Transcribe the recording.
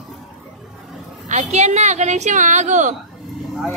అక్కి అన్న ఒక నిమిషం ఆగు.